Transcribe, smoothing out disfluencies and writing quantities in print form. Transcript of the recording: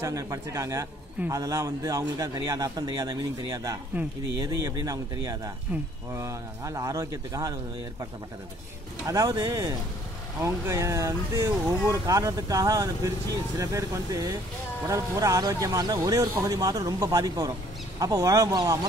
படிச்சிருக்காங்க. அதெல்லாம் வந்து அவங்களுக்கு தெரியாதா, அர்த்தம் தெரியாதா, மீனிங் தெரியாதா, இது எது எப்படின்னு அவங்களுக்கு தெரியாதா? அதனால் ஆரோக்கியத்துக்காக அது ஏற்படுத்தப்பட்டது. அதாவது அவங்க வந்து ஒவ்வொரு காரணத்துக்காக அதை பிரித்து சில பேருக்கு வந்து உடல் பூரா ஆரோக்கியமாக இருந்தால் ஒரே ஒரு பகுதி மாத்திரம் ரொம்ப பாதிப்பு வரும். அப்போ.